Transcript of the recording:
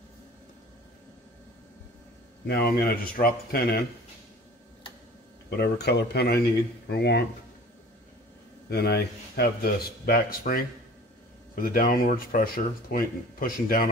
Now I'm going to just drop the pen in, whatever color pen I need or want. Then I have this back spring for the downwards pressure, pushing down.